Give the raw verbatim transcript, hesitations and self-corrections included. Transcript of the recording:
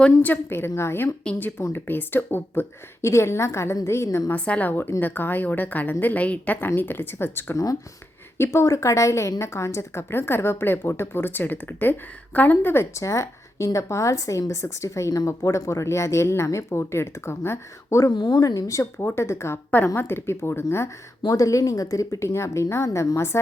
கொஞ்சம் பெருங்காயம், இஞ்சி பூண்டு பேஸ்ட்டு, உப்பு, இது எல்லாம் கலந்து இந்த மசாலா இந்த காயோடு கலந்து லைட்டாக தண்ணி தெளித்து வச்சுக்கணும். இப்போ ஒரு கடாயில் எண்ணெய் காஞ்சதுக்கப்புறம் கருவேப்பிலையை போட்டு பொரிச்சு எடுத்துக்கிட்டு கலந்து வச்ச இந்த பால் சேம்பு சிக்ஸ்டி ஃபைவ் நம்ம போட போகிறோம் இல்லையா, அது எல்லாமே போட்டு எடுத்துக்கோங்க. ஒரு மூணு நிமிஷம் போட்டதுக்கு அப்புறமா திருப்பி போடுங்க. முதல்ல நீங்கள் திருப்பிட்டீங்க அப்படின்னா அந்த மசாலா.